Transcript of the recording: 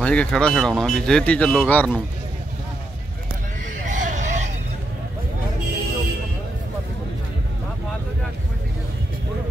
بھائی کہ کھڑا چھڈاؤنا وی چھیتی چلو گھر نوں۔